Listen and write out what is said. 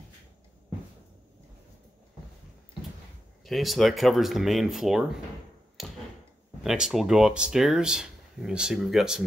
Okay, so that covers the main floor. Next we'll go upstairs. You can see we've got some